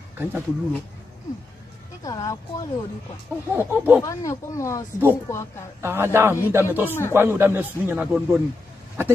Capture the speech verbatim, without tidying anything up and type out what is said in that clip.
Ka n janto lu rɔ. E k'a a kɔ le o di quoi. Ɔhɔn, bon. Ko ne ko mɔ sugu kɔ ka. Ala min daminɛtɔ su kɔ, an y'o daminɛ su ɲɛna dɔɔni dɔɔni. A tɛ.